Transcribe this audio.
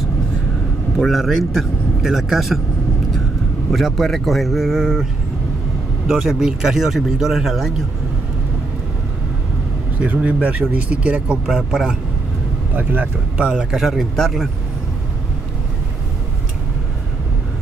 Por la renta de la casa. O sea, puede recoger 12 mil, casi 12 mil dólares al año. Si es un inversionista y quiere comprar para la casa rentarla.